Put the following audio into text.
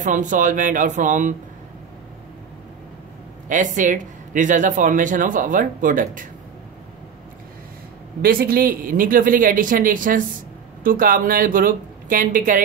From solvent or from acid result the formation of our product. Basically, nucleophilic addition reactions to carbonyl group can be carried.